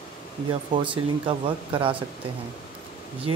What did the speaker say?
या four ceiling का work करा सकते हैं। ये।